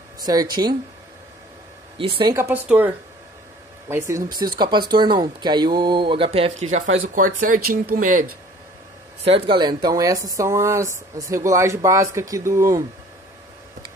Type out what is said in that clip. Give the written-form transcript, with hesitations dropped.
Certinho. E sem capacitor. Aí vocês não precisam do capacitor não, porque aí o HPF aqui já faz o corte certinho pro médio. Certo, galera? Então essas são as regulagens básicas aqui do.